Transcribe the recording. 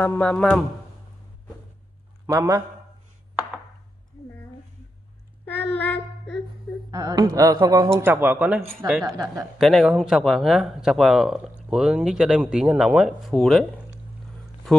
Mama. Mama. Không, con không chọc vào con đấy. Cái này con không chọc vào nhá. Chọc vào bố nhích cho đây một tí nha, nóng ấy, phù đấy. Phù.